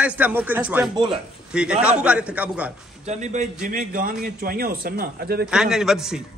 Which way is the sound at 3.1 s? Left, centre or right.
Right.